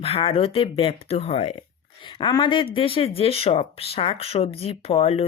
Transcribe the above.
ভারতে ব্যাপ্ত হয়। আমাদের দেশে যেসব শাক সবজি, ফল ও